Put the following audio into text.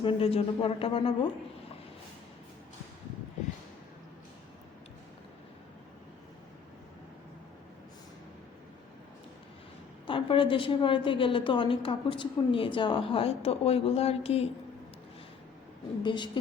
হাজব্যান্ডের জন্য পরোটা বানাবো। তারপরে দেশের বাড়িতে গেলে তো অনেক কাপড় চোপড় নিয়ে যাওয়া হয়, তো ওইগুলো আর কি বেশ।